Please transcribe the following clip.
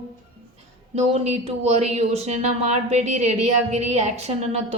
No need to worry. ಯೋಚನೆನ ಮಾಡಬೇಡಿ, ರೆಡಿಯಾಗಿರಿ, ಆ್ಯಕ್ಷನನ್ನು.